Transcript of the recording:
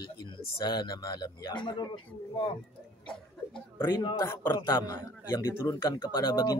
Insana ma lam ya'lam. Perintah pertama yang diturunkan kepada baginda.